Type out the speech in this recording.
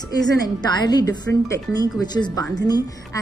Is an entirely different technique, which is Bandhani.